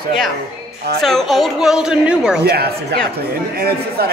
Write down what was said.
So old world and new world. Yes, exactly. And it's just that.